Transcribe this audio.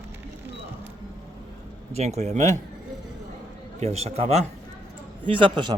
Dziękujemy. Pierwsza kawa. I zapraszamy.